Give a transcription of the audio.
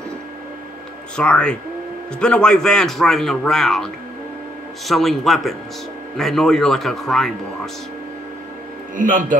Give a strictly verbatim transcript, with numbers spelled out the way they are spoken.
Sorry. There's been a white van driving around, selling weapons. And I know you're like a crime boss. I'm done.